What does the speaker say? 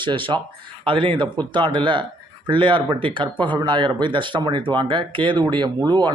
விசேஷம். அதுலேயும் இந்த புத்தாண்டில் பிள்ளையார்பட்டி கற்பக விநாயகரை போய் தரிசனம் பண்ணிட்டு வாங்க. கேதுவுடைய முழு.